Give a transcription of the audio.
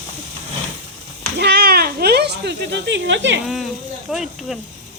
যা হুস তুলতে তুলতেই হয়েছে। ওই একটুখানি।